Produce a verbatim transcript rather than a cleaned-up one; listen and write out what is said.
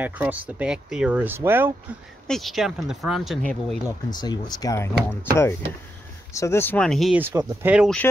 Across the back there as well. Let's jump in the front and have a wee look and see what's going on too. So this one here's got the paddle shift.